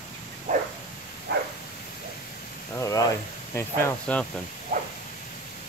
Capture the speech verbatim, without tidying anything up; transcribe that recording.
Oh, well, he, he found something.